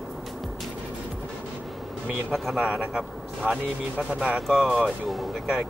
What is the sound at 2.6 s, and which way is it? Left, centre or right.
Speech, centre.